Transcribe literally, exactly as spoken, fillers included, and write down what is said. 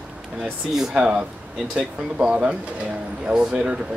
And I see you have intake from the bottom and elevator to bring